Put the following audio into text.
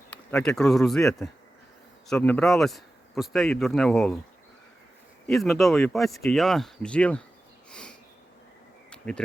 Так як розгрузити, щоб не бралось пусте і дурне в голову. І з медової пасіки я бджіл.